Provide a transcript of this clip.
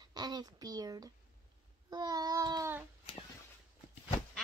And his beard. Ah.